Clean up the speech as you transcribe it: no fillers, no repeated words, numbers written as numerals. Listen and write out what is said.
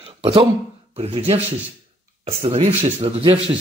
Потом, приглядевшись, остановившись, надудевшись,